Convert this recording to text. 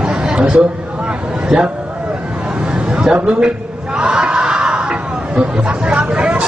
Langsung. Siap? Siap belum? Oke.